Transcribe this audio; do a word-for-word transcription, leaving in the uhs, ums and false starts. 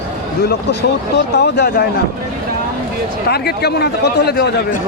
দুই লক্ষ সত্তর, তাও দেওয়া যায় না। টার্গেট কেমন আছে, কত হলে দেওয়া যাবে?